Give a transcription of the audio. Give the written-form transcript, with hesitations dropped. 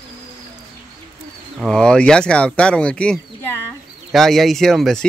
Oh, ya se adaptaron aquí. Ya. Ya hicieron vecinos.